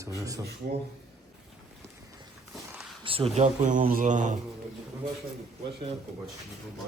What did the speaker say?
Вже все. Все, дякую вам за. Побачення. Побачення.